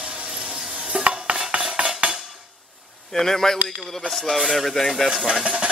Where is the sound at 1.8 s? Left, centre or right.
Right.